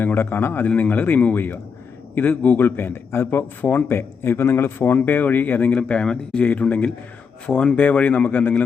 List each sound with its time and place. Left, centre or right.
0.2 s speech: left
0.6 s speech: left